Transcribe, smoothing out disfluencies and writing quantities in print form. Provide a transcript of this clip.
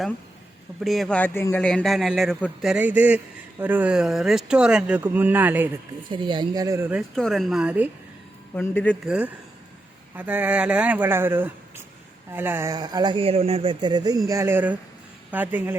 இப்படியே பார்த்தீங்களேண்டா நல்ல ஒரு புத்தரை. இது ஒரு ரெஸ்டாரண்ட்டுக்கு முன்னால் இருக்குது. சரியா? இங்கே ஒரு ரெஸ்டாரண்ட் மாதிரி ஒன்று இருக்குது. அதால தான் இவ்வளோ ஒரு அழகியல் உணர்வை தருது. இங்கால ஒரு பார்த்தீங்களே.